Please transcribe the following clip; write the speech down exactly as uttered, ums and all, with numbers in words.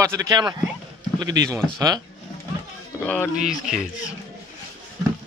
Out to the camera. Look at these ones, huh? Look at all these kids.